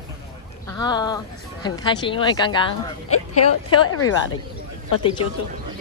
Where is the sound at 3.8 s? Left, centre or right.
Left.